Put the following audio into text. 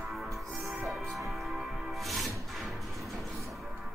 So